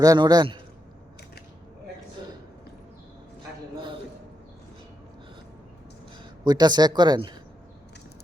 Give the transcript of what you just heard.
উড়েন উড়েন। ওইটা চেক করেন।